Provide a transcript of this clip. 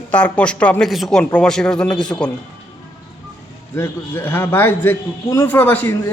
তার কষ্ট আপনি কিছু কোন, প্রবাসীর জন্য কিছু কোন? হ্যাঁ ভাই, যে কোনো প্রবাসী।